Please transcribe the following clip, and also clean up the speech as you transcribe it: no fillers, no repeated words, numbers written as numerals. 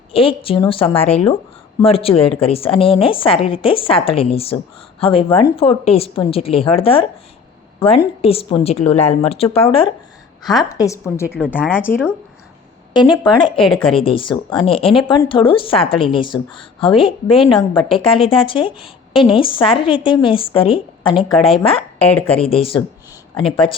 એક ઝીણું સમારેલું મરચું એડ કરીશ અને એને સારી રીતે સાતળી લઈશું. હવે 1/4 ટીસ્પૂન જેટલી હળદર, 1 ટીસ્પૂન જેટલું લાલ મરચું powder, half teaspoon જેટલું ધાણા જીરું એને પણ એડ કરી દઈશું અને એને પણ થોડું સાતળી લઈશું. હવે 2 નંગ બટેકા લીધા છે, એને સારી રીતે મેશ કરી અને કઢાઈમાં એડ કરી દઈશું અને પછી.